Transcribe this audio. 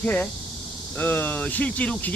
이렇게 실제로 기계.